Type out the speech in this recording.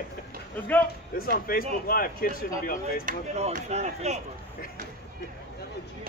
Let's go. This is on Facebook Live. Kids shouldn't be on Facebook. No, it's not on Facebook.